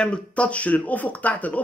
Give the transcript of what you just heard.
Touch للافق تحت الأفق.